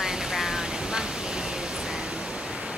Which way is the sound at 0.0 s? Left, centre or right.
Centre.